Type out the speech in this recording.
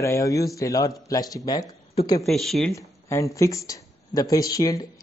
I have used a large plastic bag, took a face shield and fixed the face shield.